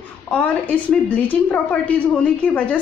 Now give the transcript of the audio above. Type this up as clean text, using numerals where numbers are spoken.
और इसमें bleaching properties होने की वजह